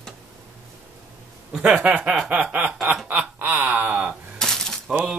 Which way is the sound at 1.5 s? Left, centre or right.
Centre.